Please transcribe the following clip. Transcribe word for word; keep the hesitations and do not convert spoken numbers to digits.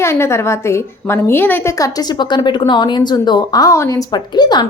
అయిన తర్వాతే మనం ఏదైతే కట్ చేసి పక్కన పెట్టుకున్న ఆనియన్స్ ఉందో ఆ ఆనియన్స్ పట్టుకెళ్ళి దాంట్లో.